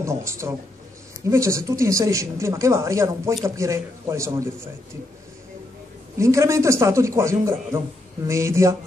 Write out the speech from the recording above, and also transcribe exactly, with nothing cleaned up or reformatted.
Nostro. Invece se tu ti inserisci in un clima che varia non puoi capire quali sono gli effetti. L'incremento è stato di quasi un grado, media.